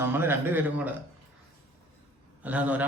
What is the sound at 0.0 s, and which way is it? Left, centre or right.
Speech, centre.